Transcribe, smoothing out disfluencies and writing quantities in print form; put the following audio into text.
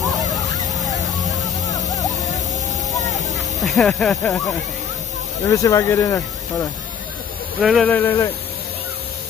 Let me see if I get in there. Hold on. Look, look, look, look, look.